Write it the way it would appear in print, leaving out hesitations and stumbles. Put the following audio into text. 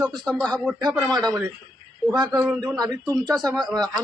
स्तंभ हा मोठ्या प्रमाणामध्ये उभा करून देऊन आम्ही तुमच्या.